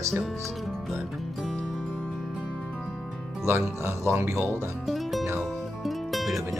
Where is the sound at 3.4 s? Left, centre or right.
Right.